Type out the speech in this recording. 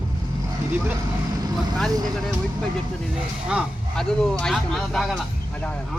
ಇದಿದ್ರೆ. ಕಾಲಿನ ಕಡೆ white page ಇರ್ತದೆ ಇಲ್ಲಿ. ಅದನ್ನು ಆಯ್ಕೆ ಮಾಡ್ತಾರೆ. ಅದಾಗಲ್ಲ. ಅದಾಗಲ್ಲ.